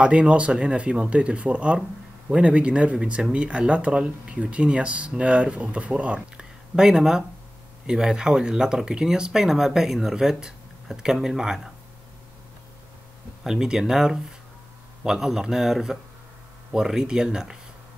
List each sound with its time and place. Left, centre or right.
0.0 s speech: centre
6.7 s speech: centre
13.4 s a man's voice: centre